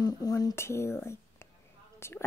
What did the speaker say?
1, 2, like 2.